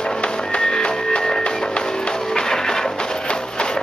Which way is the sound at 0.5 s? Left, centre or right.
Left.